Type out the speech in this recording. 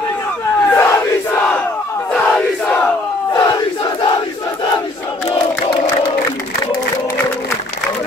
Zawisza! Zawisza! Zawisza! Zawisza! Zawisza!